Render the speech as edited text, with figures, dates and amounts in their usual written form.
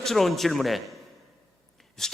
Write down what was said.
스러운 질문에.